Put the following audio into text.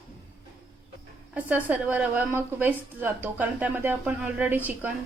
असा सर्व रवा मग वेस्ट जातो, कारण त्यामध्ये आपण ऑलरेडी चिकन.